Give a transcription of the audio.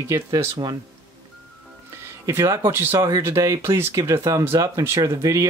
Get this one. If you like what you saw here today, please give it a thumbs up and share the video.